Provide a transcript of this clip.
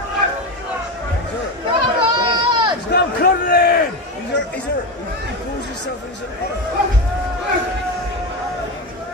Stop cuddling! He pulls himself into the corner.